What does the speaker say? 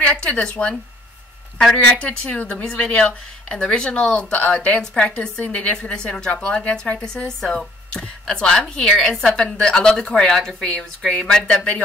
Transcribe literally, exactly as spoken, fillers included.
Reacted to this one. I reacted to the music video and the original uh, dance practice thing they did for this. They don't drop a lot of dance practices, so that's why I'm here and stuff. And the, I love the choreography; it was great. My that video.